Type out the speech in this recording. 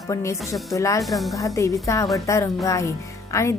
आपण नेसू शकतो. लाल रंग हा देवीचा आवडता रंग आहे आणि.